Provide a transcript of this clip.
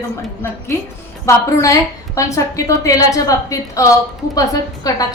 नक्की वापरू नये, पण शक्यतो तेलाच्या बाबतीत खूप असं कटाक्ष.